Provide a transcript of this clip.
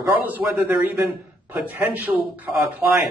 Regardless whether they're even potential clients.